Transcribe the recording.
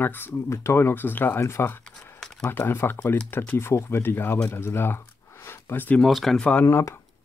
Victorinox ist da einfach, macht einfach qualitativ hochwertige Arbeit. Also da beißt die Maus keinen Faden ab.